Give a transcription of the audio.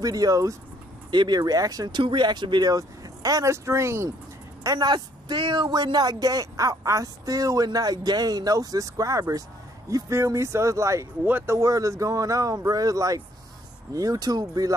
Videos. It'd be a reaction, two reaction videos, and a stream. And I still would not gain, I still would not gain no subscribers. You feel me? So it's like, what the world is going on, bro? It's like, YouTube be